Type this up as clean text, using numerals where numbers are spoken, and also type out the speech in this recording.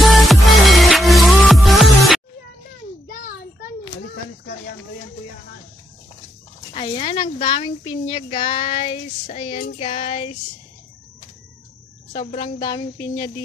Ayan, ang daming pinya, guys. Ayan, guys. Sobrang daming pinya dito.